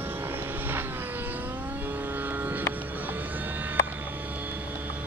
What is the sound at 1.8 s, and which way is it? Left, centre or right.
Vehicle, right.